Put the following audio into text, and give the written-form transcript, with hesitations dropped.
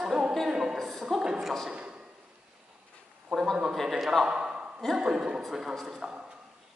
それを受け入れるのってすごく難しい。これまでの経験から嫌というほど痛感してきた。